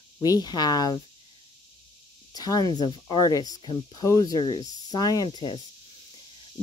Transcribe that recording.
We have tons of artists, composers, scientists.